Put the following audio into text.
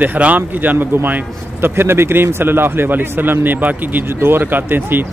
हराम की जानिब घुमाएँ। तो फिर नबी करीम सल्लल्लाहु अलैहि वसल्लम ने बाकी की जो 2 रकातें थी।